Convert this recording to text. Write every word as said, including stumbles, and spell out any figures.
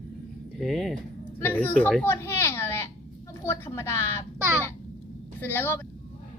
โอเค มันคือ สวย ข้าวโพดแห้งอะแหละข้าวโพดธรรมดานี่แหละเสร็จแล้วก็